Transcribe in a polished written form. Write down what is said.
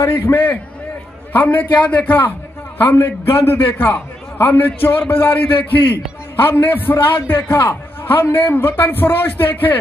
तारीख में हमने क्या देखा? हमने गंद देखा, हमने चोर बाजारी देखी, हमने फ्रॉड देखा, हमने वतन फरोश देखे।